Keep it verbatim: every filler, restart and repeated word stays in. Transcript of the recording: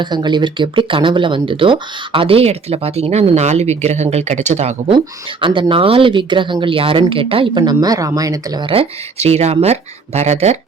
விக்கிரகங்கள் இவருக்கு எப்படி கனவுல வந்ததோ அதே இடத்துல பார்த்தீங்கன்னா அந்த நாலு விக்கிரகங்கள் கிடைச்சதாகவும், அந்த நாலு விக்கிரகங்கள் யாருன்னு கேட்டால் இப்போ நம்ம ராமாயணத்தில் வர ஸ்ரீராமர், பரதர்.